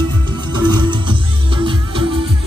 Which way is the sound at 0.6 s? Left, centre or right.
Centre.